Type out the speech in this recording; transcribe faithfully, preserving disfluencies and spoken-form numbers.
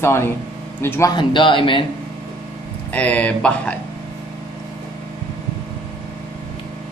الثاني نجمعهن دائما آه، بحد.